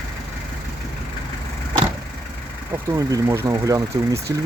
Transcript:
Автомобіль можна оглянути у місті Львів.